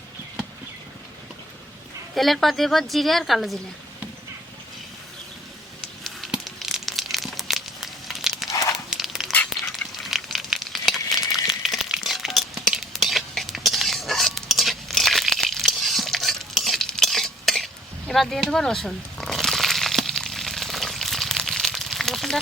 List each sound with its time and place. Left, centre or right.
2.1 s a woman's voice: centre
6.0 s crumpling: centre
8.9 s a sound: centre